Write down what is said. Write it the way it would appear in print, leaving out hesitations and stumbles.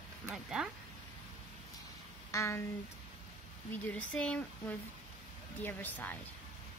Like that. And we do the same with the other side.